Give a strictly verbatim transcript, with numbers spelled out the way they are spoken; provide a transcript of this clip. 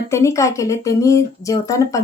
त्यांनी काय केले, त्यांनी जेवताना.